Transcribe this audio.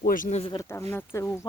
Кожен звертав на це увагу.